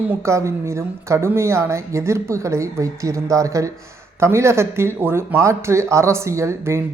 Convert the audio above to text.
அதிமுகவின் மீதும் கடுமையான எதிர்ப்புகளை வைத்திருந்தார்கள். தமிழகத்தில் ஒரு மாற்று அரசியல் வேண்டும்.